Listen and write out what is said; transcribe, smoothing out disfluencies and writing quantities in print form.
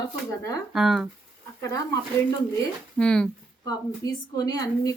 కదా, అక్కడ మా ఫ్రెండ్ ఉంది, పాపం తీసుకొని అన్ని.